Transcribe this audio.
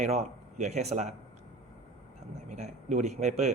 รอด เหลือแค่ Slark ทำอะไรไม่ได้ ดูดิ Viper